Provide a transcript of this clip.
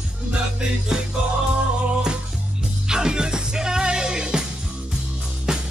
難地對講。